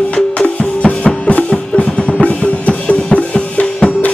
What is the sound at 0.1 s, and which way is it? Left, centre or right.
Music, left.